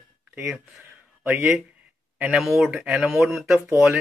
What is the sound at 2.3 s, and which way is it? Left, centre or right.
Speech, centre.